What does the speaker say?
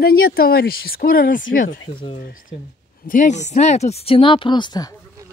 Да нет, товарищи, скоро рассвет. Что это вообще за стены? Да я не знаю, тут стена просто.